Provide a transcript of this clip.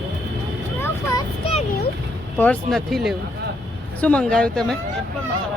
Purse નથી લેવું. શું મંગાવ્યું તમે?